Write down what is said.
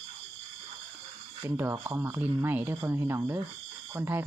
เป็นดอกของหมากลิ้นไหม้เด้อพ่อแม่พี่น้องเด้อ คนไทย